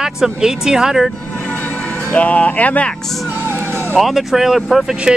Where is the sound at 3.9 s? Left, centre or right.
Centre.